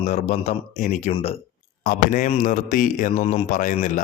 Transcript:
നിർബന്ധം എനിക്കുണ്ട്. അഭിനയം നിർത്തി എന്നൊന്നും പറയുന്നില്ല.